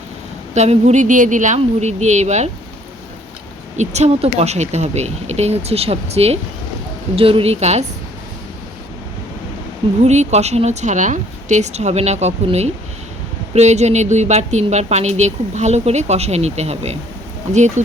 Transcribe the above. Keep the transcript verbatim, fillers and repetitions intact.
তো আমি ভুড়ি দিয়ে দিলাম। ভুড়ি দিয়ে এবার ইচ্ছা মতো কষাইতে হবে, এটাই হচ্ছে সবচেয়ে জরুরি কাজ। ভুড়ি কষানো ছাড়া টেস্ট হবে না কখনোই। প্রয়োজনে দুইবার তিনবার পানি দিয়ে খুব ভালো করে কষায় নিতে হবে। যেহেতু।